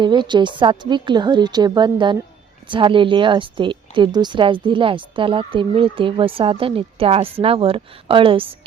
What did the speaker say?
सेवेचे सात्विक लहरीचे बंधन झालेले असते. ते दुसऱ्यास दिल्यास त्याला ते मिळते व साधनेत त्या आसनावर अळस.